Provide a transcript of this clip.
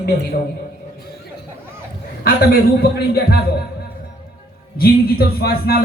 બેસી રહું. આ તમે રૂ પકડીને બેઠા છો, જિંદગી તો શ્વાસ ના.